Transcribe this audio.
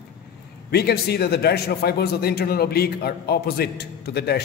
We can see that the direction of fibers of the internal oblique are opposite to the direction.